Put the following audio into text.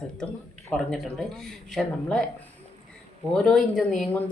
സ്ഥലത്തും കുറഞ്ഞിട്ടുണ്ട്. പക്ഷേ നമ്മളെ ഓരോ ഇഞ്ച് നീങ്ങും.